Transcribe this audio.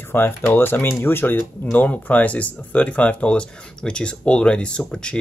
$25. I mean, usually the normal price is $35, which is already super cheap.